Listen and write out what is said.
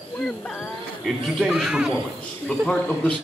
In today's performance, the part of the